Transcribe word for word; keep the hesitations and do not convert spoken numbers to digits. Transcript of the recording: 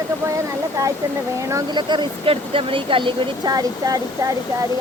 ഒക്കെ പോയാൽ നല്ല കാഴ്ച ഉണ്ട്. വേണമെങ്കിലൊക്കെ റിസ്ക് എടുത്തിട്ട് നമ്മൾ ഈ കല്ലിക്കുടി ചാടി ചാടി ചാടി ചാടി.